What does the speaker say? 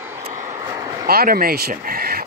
Automation.